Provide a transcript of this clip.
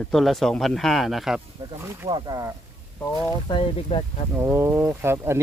ต้นละ2,500นะครับ แล้วก็มีพวก โตใส่ big bag ครับ โอ้ครับอัน